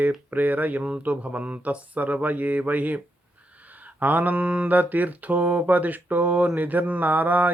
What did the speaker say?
ಪ್ರೇರಯಂತು ಭವಂತಃ ಸರ್ವ ಏವ ಹಿ. ಆನಂದತೀರ್ಥೋಪದಿಷ್ಟೋ ನಿಧಿರ್ನಾರಾಯಣ.